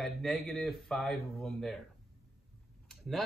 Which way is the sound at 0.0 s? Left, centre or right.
Centre.